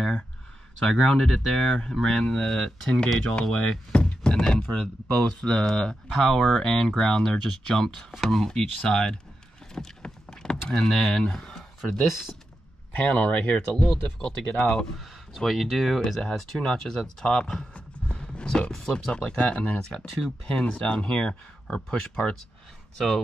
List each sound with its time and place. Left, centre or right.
0.8 s speech: centre
9.8 s power windows: centre
12.1 s speech: centre
12.9 s speech: left
15.3 s speech: centre